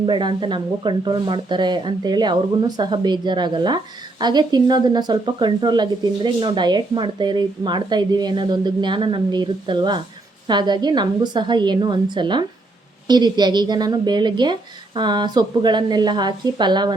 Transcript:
ಬೇಡ ಅಂತ ನಮಗೂ ಕಂಟ್ರೋಲ್ ಮಾಡ್ತಾರೆ ಅಂತೇಳಿ ಅವ್ರಿಗೂ ಸಹ ಬೇಜಾರಾಗಲ್ಲ. ಹಾಗೆ ತಿನ್ನೋದನ್ನು ಸ್ವಲ್ಪ ಕಂಟ್ರೋಲಾಗಿ ತಿಂದರೆ, ಈಗ ನಾವು ಡಯೆಟ್ ಮಾಡ್ತಾಯಿದ್ದೀವಿ ಅನ್ನೋದೊಂದು ಜ್ಞಾನ ನಮಗೆ ಇರುತ್ತಲ್ವ, ಹಾಗಾಗಿ ನಮಗೂ ಸಹ ಏನೂ ಅನಿಸಲ್ಲ. ಈ ರೀತಿಯಾಗಿ ಈಗ ನಾನು ಬೆಳಗ್ಗೆ ಸೊಪ್ಪುಗಳನ್ನೆಲ್ಲ ಹಾಕಿ ಪಲಾವ್.